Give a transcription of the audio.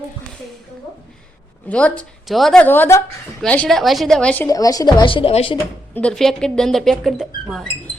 જો, જોવા દો, જોવા દો. વાસી દે, વાસી દે, વાસી દે, વાસી દે, વાસી દે, વાસી દે. અંદર પેક કરી દે, અંદર પેક કરી દે. બસ.